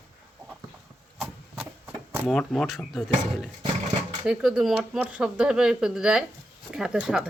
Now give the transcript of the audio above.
মট মট শব্দ হইতেছে খেলে। সেই কদি মট মট শব্দ হবে, এই কদিটাই খেতে স্বাদ।